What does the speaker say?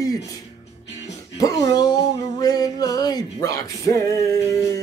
Put on the red light, Roxanne.